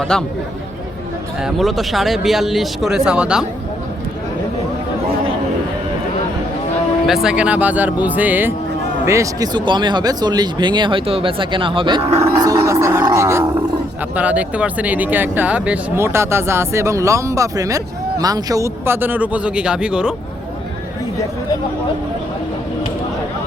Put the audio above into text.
দাম মূলত 42.5 করে চাওয়া দাম। বেচা কেনা বাজার বুঝে বেশ কিছু কমে হবে, 40 ভেঙে হয়তো বেচা কেনা হবে চৌগাছার হাট থেকে। আপনারা দেখতে পাচ্ছেন এইদিকে একটা বেশ মোটা তাজা আছে এবং লম্বা ফ্রেমের মাংস উৎপাদনের উপযোগী গাভী গরু।